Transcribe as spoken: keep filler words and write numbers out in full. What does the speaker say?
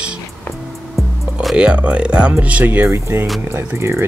Oh, yeah, I'm gonna show you everything. Like to get ready.